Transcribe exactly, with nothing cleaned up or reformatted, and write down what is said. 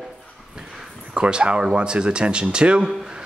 Of course, Howard wants his attention too.